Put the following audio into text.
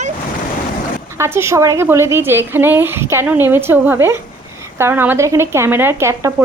আচ্ছা, সবার আগে বলে দিই যে এখানে কেন নেমেছে ওভাবে, কারণ আমাদের এখানে ক্যামেরার ক্যাপটা।